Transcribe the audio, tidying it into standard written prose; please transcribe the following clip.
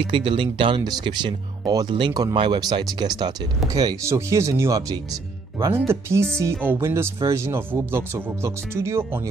Click the link down in the description or the link on my website to get started. Okay, so here's a new update. Running the PC or Windows version of Roblox or Roblox Studio on your